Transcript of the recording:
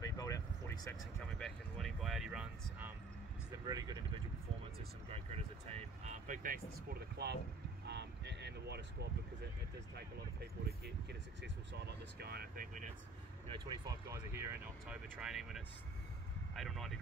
Being bowled out for 46 and coming back and winning by 80 runs. Some really good individual performances, some great grit as a team. Big thanks to the support of the club and the wider squad, because it does take a lot of people to get a successful side like this going. I think when it's 25 guys are here in October training, when it's 8 or 9 degrees.